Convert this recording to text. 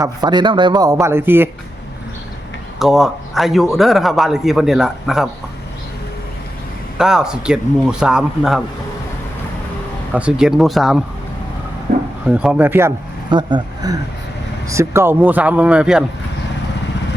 ครับฝันเห็นน้ำใดว่าออกบ้านเลขที่ ก็ออกอายุเด้อนะครับบ้านเลขที่เพิ่นนี่ละนะครับ97หมู่3นะครับ97หมู่3ของแม่เพี้ยน 19หมู่3ของแม่เพี้ยน